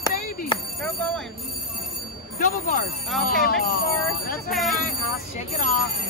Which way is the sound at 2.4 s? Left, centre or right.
Left.